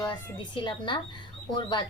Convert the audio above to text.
দিছিলাম না, ওর বাদ।